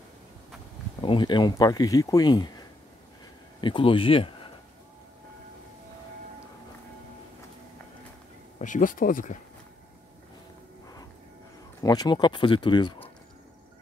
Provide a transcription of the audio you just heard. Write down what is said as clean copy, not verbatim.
É um parque rico em ecologia. Achei gostoso, cara. Um ótimo local para fazer turismo.